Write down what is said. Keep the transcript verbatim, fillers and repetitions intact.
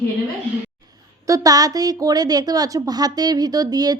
তো তাড়াতাড়ি করে দেখতে পাচ্ছ ভাতের ভিতর দিয়ে।